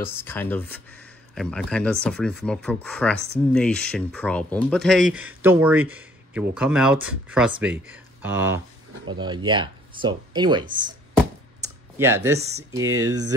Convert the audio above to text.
Just kind of, I'm kind of suffering from a procrastination problem, but hey, don't worry, it will come out, trust me. Yeah, so anyways, yeah, this is